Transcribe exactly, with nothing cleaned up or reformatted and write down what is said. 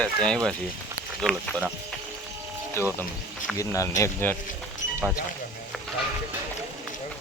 ત્યાં આવ્યા છીએ દોલતપરા. જુઓ તમે, ગિરનારની એક્ઝેક્ટ પાછળ.